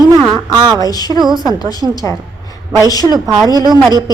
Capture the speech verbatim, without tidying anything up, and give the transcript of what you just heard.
అయినా ఆ వైశ్యులు సంతోషించారు. వైశ్యులు భార్యలు మరియు.